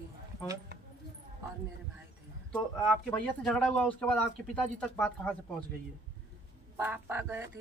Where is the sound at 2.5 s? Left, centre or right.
Centre.